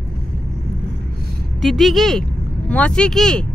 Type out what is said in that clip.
दीदी की, मौसी की।